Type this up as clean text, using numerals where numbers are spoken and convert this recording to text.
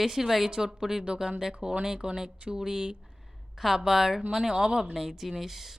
বেশিরভাগই চটপটির দোকান। দেখো অনেক অনেক চুড়ি, খাবার, মানে অভাব নেই জিনিস।